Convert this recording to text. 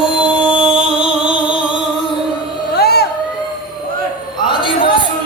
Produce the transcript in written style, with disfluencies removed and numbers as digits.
আজি।